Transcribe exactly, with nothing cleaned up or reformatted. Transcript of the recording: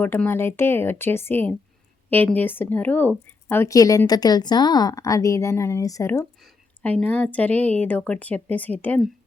తోటమాలి అయితే వచ్చేసి ఏం చేస్తున్నారు, అవి కిలో ఎంత తెలుసా అది ఇది అని అనేసారు. అయినా సరే ఏదో ఒకటి చెప్పేసి అయితే.